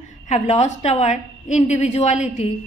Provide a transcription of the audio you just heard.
Have lost our individuality.